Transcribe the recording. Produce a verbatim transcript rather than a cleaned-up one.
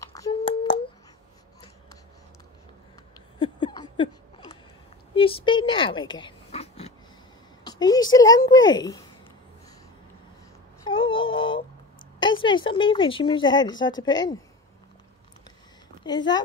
You spitting out again? Are you still hungry? Oh, Esme, stop moving. She moves her head. It's hard to put in. Is that